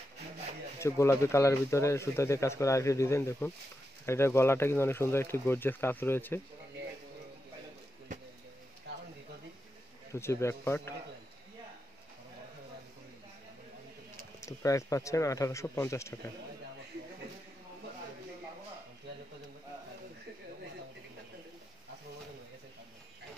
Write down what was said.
হচ্ছে গোলাপি কালার ভিতরে সুতা দিয়ে কাজ করা আরেকটি ডিজাইন দেখুন। আর এটা গলাটা কিন্তু অনেক সুন্দর একটি গর্জিয়াস কাজ রয়েছে। হচ্ছে ব্যাক পার্ট। তো প্রাইস পাচ্ছেন 1850 টাকা।